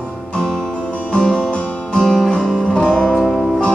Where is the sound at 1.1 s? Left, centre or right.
Left.